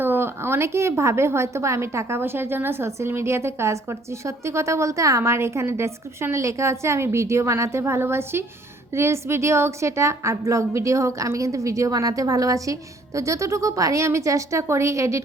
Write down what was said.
তো অনেকে ভাবে হয়তো বা আমি টাকা পয়সার জন্য সোশ্যাল মিডিয়াতে কাজ করছি। সত্যি কথা বলতে আমার এখানে ডেসক্রিপশনে লেখা আছে আমি ভিডিও বানাতে ভালোবাসি, রিলস ভিডিও হোক সেটা আর ব্লগ ভিডিও হোক, আমি কিন্তু ভিডিও বানাতে ভালোবাসি। তো যতটুকু পারি আমি চেষ্টা করি এডিট।